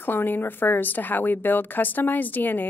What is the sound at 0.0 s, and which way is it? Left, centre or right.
A woman's voice, left.